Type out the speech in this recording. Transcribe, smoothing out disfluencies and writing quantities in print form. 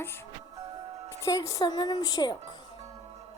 Bir tek sanırım şey yok.